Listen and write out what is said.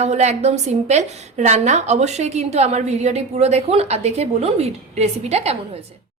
হলো একদম সিম্পল রান্না। অবশ্যই কিন্তু আমার ভিডিওটি পুরো দেখুন আর দেখে বলুন রেসিপিটা কেমন হয়েছে।